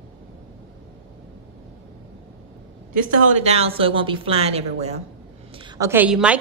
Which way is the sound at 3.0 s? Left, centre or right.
Right.